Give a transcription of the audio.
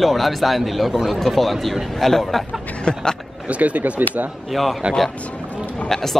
Lover deg, hvis det er en dildo, kommer du til å få den til jul. Jeg lover deg. Nå skal vi stikke og spise. Ja, Ok. mat. Jeg sa